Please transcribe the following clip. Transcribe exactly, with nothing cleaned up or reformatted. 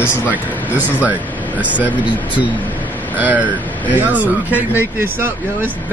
This is like a, this is like a seventy-two hour. Yo, you can't make this up, yo. It's